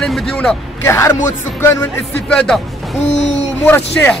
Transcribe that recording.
المديونه، كيحرموا السكان من الاستفادة. ومرشح.